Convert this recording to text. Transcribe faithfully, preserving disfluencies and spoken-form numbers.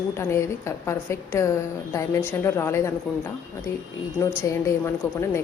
అనేది పర్ఫెక్ట్ డైమెన్షన్లో రాలేదనుకుంటా, అది ఇగ్నోర్ చేయండి ఏమనుకోకుండా.